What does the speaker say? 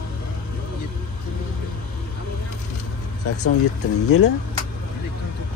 87 ming. Yili?